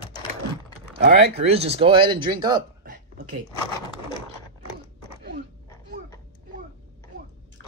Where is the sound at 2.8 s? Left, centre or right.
Right.